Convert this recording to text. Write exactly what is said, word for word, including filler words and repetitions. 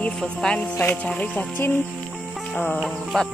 First time saya cari cacing, uh, but.